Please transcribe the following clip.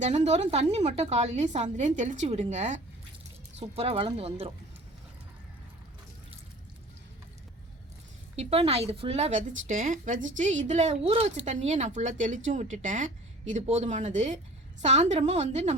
தினந்தோறும் தண்ணி மட்டும் காலையிலையும் சாயந்தரையும் தெளித்து விடுங்க. சூப்பராக வளர்ந்து வந்துடும். இப்போ நான் இது ஃபுல்லாக விதைச்சிட்டேன். விதைச்சி இதில் ஊற வச்ச தண்ணியை நான் ஃபுல்லாக தெளிச்சும் விட்டுட்டேன். இது போதுமானது. சாயந்தரமாக வந்து நம்ம